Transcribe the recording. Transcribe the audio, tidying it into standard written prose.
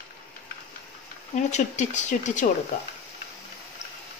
ഇങ്ങനെ ചുറ്റിച്ച് ചുറ്റിച്ച് കൊടുക്കുക.